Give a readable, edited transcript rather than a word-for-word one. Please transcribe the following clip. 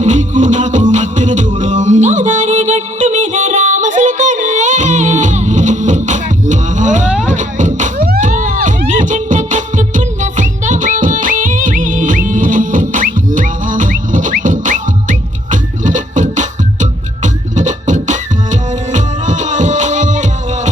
నీకు నాకు మధ్యన దూరం. గోదారి గట్టు మీద రామసిలకనే, నీ జంట కట్టుకున్న సందమామనే.